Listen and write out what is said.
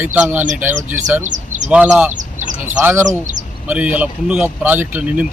రైతాంగాన్ని డైవర్ట్ చేశారు. ఇవాళ సాగరు మరి ఇలా ఫుల్లుగా ప్రాజెక్టులు నిండిన.